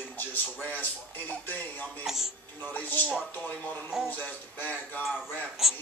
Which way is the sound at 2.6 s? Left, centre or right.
Left.